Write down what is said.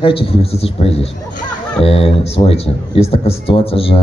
Czekajcie chwilę, chcę coś powiedzieć. Słuchajcie, jest taka sytuacja, że